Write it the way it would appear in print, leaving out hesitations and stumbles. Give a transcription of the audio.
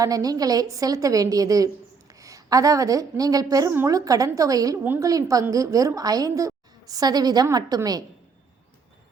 நீங்களே செலுத்த வேண்டியது. அதாவது நீங்கள் பெறும் முழு கடன் தொகையில் உங்களின் பங்கு வெறும் 5% மட்டுமே.